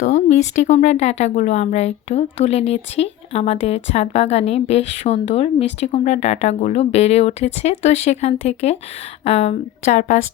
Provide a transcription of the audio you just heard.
তো মিষ্টি কুমড়ার ডাঁটাগুলো আমরা একটু তুলে নিচ্ছি। আমাদের ছাদ বাগানে বেশ সুন্দর মিষ্টি কুমড়ার ডাঁটাগুলো বেড়ে উঠেছে। তো সেখান থেকে 4-5।